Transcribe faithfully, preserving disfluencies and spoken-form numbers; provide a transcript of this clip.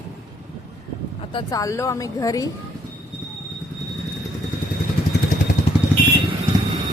आता चाललो आम्ही घरी.